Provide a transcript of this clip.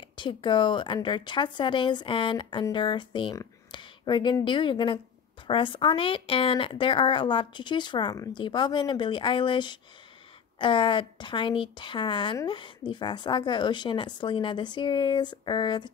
To go under chat settings and under theme. What you're gonna do, you're gonna press on it, and there are a lot to choose from. J Balvin, Billie Eilish, Tiny Tan, The Fast Saga, Ocean, Selena the Series, Earth,